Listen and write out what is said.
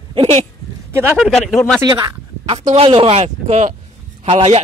Ini kita berikan informasi yang aktual loh Mas ke halayak.